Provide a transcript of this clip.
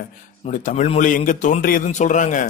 நம்முடைய தமிழ் மொழி எங்க தோன்றியதுன்னு சொல்றாங்க?